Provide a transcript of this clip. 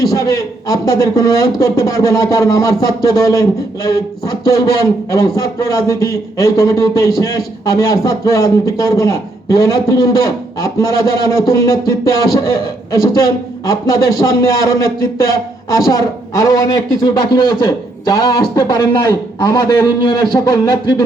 হিসাবে আপনাদের কোনো অনুরোধ করতে পারবো না, কারণ আমার ছাত্র দলের ছাত্র জীবন এবং ছাত্র রাজনীতি এই কমিটিতেই শেষ। আমি আর ছাত্র রাজনীতি করব না। প্রিয় নেতৃবৃন্দ, আপনারা যারা নতুন নেতৃত্বে এসেছেন, আপনাদের সামনে আরো নেতৃত্বে আসার আরো অনেক কিছু বাকি রয়েছে। যারা আসতে পারেন নাই, আমাদের ইউনিয়নের সকল নেতৃবৃন্দ।